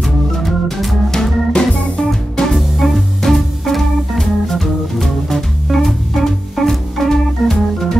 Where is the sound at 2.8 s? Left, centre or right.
Centre.